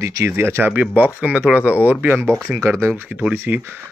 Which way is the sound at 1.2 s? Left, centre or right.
Right.